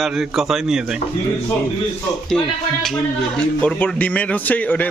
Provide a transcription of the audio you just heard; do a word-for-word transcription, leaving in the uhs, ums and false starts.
কথাই নিয়ে যায়। ওর উপর ডিমের হচ্ছে ওটা।